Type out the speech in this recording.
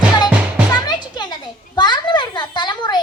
സംരക്ഷിക്കേണ്ടത് വളർന്നു വരുന്ന തലമുറ.